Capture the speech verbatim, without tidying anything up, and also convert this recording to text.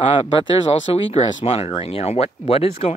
Uh, but there's also egress monitoring. You know, what, what is going